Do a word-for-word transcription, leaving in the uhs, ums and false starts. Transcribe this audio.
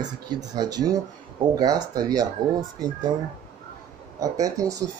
Aqui dos ladinho, ou gasta ali a rosca, então apertem o suficiente.